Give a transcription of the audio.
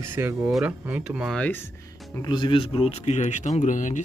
Esse agora, muito mais. Inclusive os brotos que já estão grandes.